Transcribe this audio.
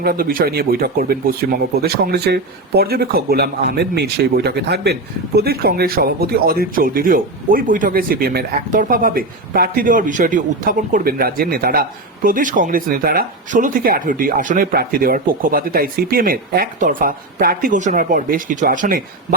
সংক্রান্ত বিষয় নিয়ে বৈঠক করবেন পশ্চিমবঙ্গ প্রদেশ কংগ্রেসের পর্যবেক্ষক গোলাম আহমেদ মীর। সেই বৈঠকে থাকবেন প্রদেশ কংগ্রেস সভাপতি অধীর চৌধুরীও। ওই বৈঠকে সিপিএম এর একতরফাভাবে প্রার্থী দেওয়ার বিষয়টি উত্থাপন করবেন রাজ্যের নেতারা। প্রদেশ কংগ্রেস নেতারা 16 থেকে 18টি আসনে প্রার্থী দেওয়ার পক্ষপাতী, তাই সিপিএম এর একতরফা প্রার্থী ঘোষণার পর বেশ কিছু আসনে।